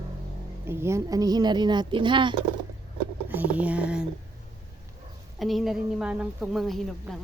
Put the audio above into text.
Ayan, anihin na rin natin ha. Ayan. Anihin na rin ni Manang tong mga hinog ng